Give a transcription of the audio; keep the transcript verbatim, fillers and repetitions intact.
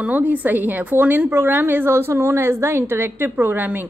दोनों भी सही हैं। Phone in program is also known as the interactive programming.